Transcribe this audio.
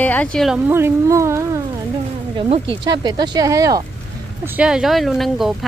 À chưa là mua đi mua rồi mua kỳ cha bé tao sẽ hay rồi sẽ rồi luôn năng gỗ.